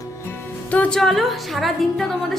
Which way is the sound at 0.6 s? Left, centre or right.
Left.